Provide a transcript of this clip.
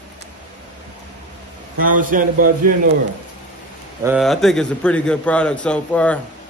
Power Sander by Ginour. I think it's a pretty good product so far.